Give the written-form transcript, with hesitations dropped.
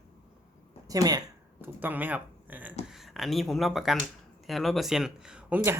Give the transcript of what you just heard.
ใช่ไหมถูกต้องไหมครับ อันนี้ผมรับประกันแท้100%ผมจะ